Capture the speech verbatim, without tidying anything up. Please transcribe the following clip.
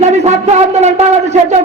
ইসলামী ছাত্র আন্দোলন বাংলাদেশের।